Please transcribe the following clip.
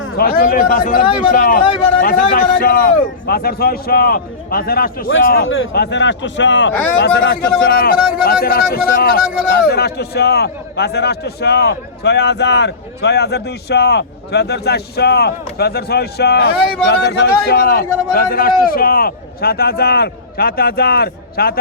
640, 5200, 5400, 5600, 5800, 5800, 5800, 5800, 5800, 5800, 6000, 6200, 6400, 6600, 6600, 6800, 7000, 7000, 7।